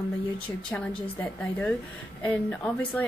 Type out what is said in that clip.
the YouTube challenges that they do, and obviously